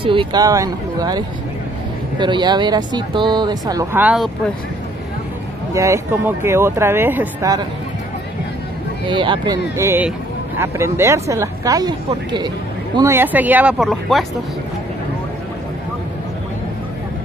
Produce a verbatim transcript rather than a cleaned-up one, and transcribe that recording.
Se ubicaba en los lugares, pero ya ver así todo desalojado, pues ya es como que otra vez estar eh, aprend- eh, aprenderse las calles, porque uno ya se guiaba por los puestos.